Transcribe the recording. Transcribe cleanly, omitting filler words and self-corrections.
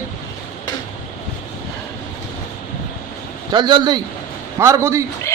चल जल्दी मार गोदी।